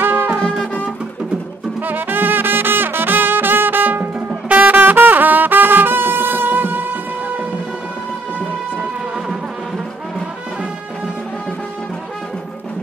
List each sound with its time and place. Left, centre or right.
0.0 s music: right
1.8 s music: right